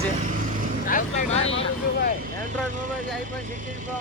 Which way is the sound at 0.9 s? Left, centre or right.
Centre.